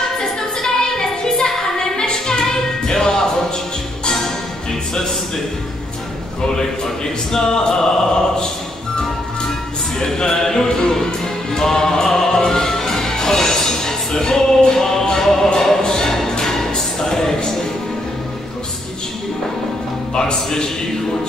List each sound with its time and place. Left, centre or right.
0.2 s music: left
7.3 s music: left
9.9 s music: centre
20.2 s music: left